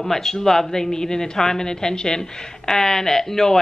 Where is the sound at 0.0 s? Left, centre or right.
Centre.